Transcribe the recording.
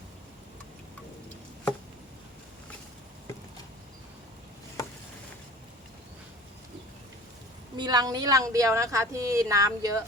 มีรังนี้รังเดียวนะคะ ที่น้ำเยอะ